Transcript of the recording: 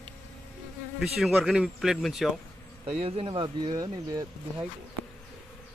बेसे हगारगोन प्लेट मोनसेयाव? दायो जेनेबा बियो नैबे बेहाय।